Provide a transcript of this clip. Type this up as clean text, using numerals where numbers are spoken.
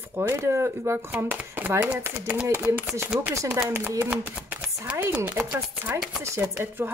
Freude überkommt, weil jetzt die Dinge eben sich wirklich in deinem Leben zeigen. Etwas zeigt sich jetzt. Du